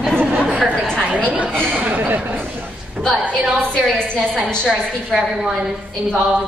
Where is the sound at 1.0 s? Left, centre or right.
Right.